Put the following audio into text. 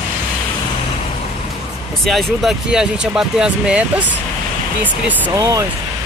Você ajuda aqui a gente a bater as metas de inscrições.